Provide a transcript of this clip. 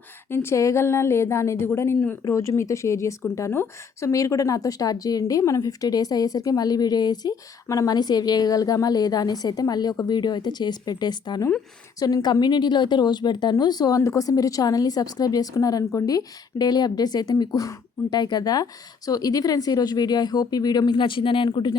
నేను చేయగలనా లేదా అనేది కూడా నేను రోజు మీతో షేర్ చేసుకుంటాను. సో మీరు కూడా నాతో స్టార్ట్ చేయండి. మనం 50 డేస్ అయ్యేసరికి మళ్ళీ వీడియో వేసి మనం మనీ సేవ్ చేయగలిగామా లేదా అనేసి అయితే మళ్ళీ ఒక వీడియో అయితే చేసి పెట్టేస్తాను. సో నేను కమ్యూనిటీలో అయితే రోజు పెడతాను. సో అందుకోసం మీరు ఛానల్ని సబ్స్క్రైబ్ చేసుకున్నారనుకోండి, డైలీ అప్డేట్స్ అయితే మీకు ఉంటాయి కదా. సో ఇది ఫ్రెండ్స్ ఈరోజు video. I hope ఈ వీడియో మీకు నచ్చిందని అనుకుంటున్నాను.